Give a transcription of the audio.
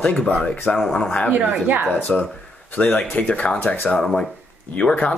Think about it because I don't have anything like that. So they like take their contacts out. I'm like, you wear contacts?